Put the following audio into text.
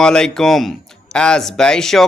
আলাইকুম। আজ 22শে।